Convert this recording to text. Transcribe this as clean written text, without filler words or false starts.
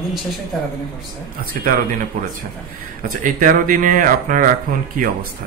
দিন শেষ হয়ে 13 দিনে পড়ছে। আজকে 13 দিনে পড়েছে। আচ্ছা, এই 13 দিনে আপনার এখন কি অবস্থা?